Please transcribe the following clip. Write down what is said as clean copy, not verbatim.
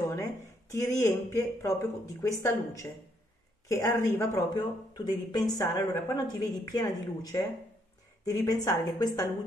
Ti riempie proprio di questa luce che arriva proprio, tu devi pensare, allora quando ti vedi piena di luce, devi pensare che questa luce